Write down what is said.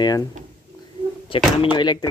Ayan. Check namin yung electric.